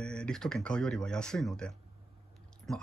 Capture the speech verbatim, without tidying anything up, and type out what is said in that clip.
リフト券買うよりは安いので、まあ、